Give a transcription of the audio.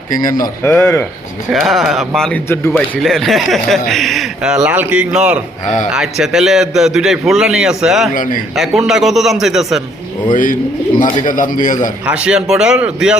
King এর নর। হ্যাঁ, মান ইজ্জত ডুবাইছিলেন। লাল কিং নর। হ্যাঁ। আচ্ছা, তাহলে দুইটাই ফুল রানিং আছে, হ্যাঁ? Full running। হ্যাঁ, কোনটা কত দাম চাইতেছেন? ওই মাটিটার দাম 2000। হাসিয়ান পডার।